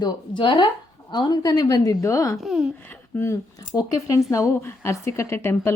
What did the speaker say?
ಜ್ವರ ಅವನಿಗೆ ತಾನೇ ಬಂದಿದ್ದು. ಓಕೆ ಫ್ರೆಂಡ್ಸ್, ನಾವು ಅರಸಿಕಟ್ಟೆ ಟೆಂಪಲ್.